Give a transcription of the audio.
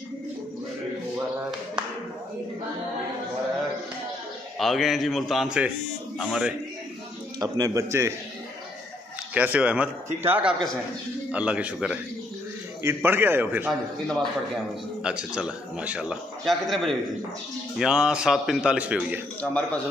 आ गए हैं जी मुल्तान से हमारे अपने बच्चे। कैसे हो अहमद? ठीक ठाक, आप कैसे हैं? अल्लाह का शुक्र है। ईद पढ़ के आए हो फिर? हाँ जी, ईद नमाज पढ़ के आए हूँ। अच्छा चलो माशाअल्लाह। यहाँ कितने बजे हुई थी? यहाँ 7:45 पे हुई है। तो हमारे पास।